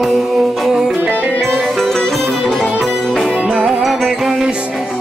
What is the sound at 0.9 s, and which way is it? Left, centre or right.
Music, right.